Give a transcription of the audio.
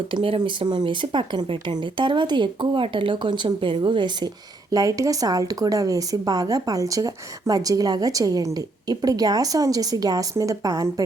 కొత్తిమీర మిశ్రమం వేసి పక్కన పెట్టండి. తర్వాత ఎక్కువ వాటర్లో కొంచెం పెరుగు వేసి లైట్గా సాల్ట్ కూడా వేసి బాగా పల్చగా మజ్జిగలాగా చేయండి. ఇప్పుడు గ్యాస్ ఆన్ చేసి గ్యాస్ మీద పాన్.